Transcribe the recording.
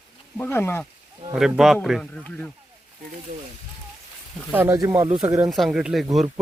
बघा ना. अरे बापरे. तानाजी मालू सगळ्यांना सांगितलंय घोरपड.